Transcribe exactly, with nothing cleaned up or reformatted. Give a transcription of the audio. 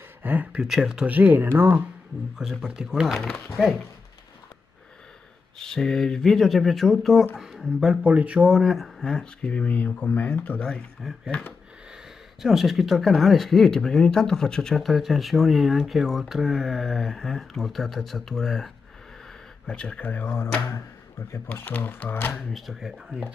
eh, più certosine, no? Cose particolari, ok? Se il video ti è piaciuto, un bel pollicione, eh, scrivimi un commento, dai, eh, ok? Se non sei iscritto al canale, iscriviti, perché ogni tanto faccio certe recensioni anche oltre, eh, oltre attrezzature per cercare oro, eh, quel che posso fare, visto che ogni